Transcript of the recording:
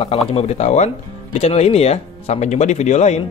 Nyalakan lonceng pemberitahuan di channel ini ya. Sampai jumpa di video lain.